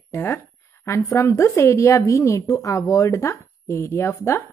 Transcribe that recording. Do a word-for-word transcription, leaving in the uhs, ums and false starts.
And from this area we need to avoid the area of the